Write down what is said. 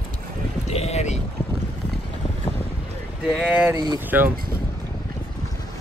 Daddy. Daddy. Show him.